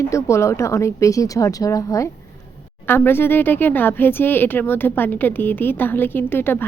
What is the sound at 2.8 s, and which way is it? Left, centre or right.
A woman's voice, left.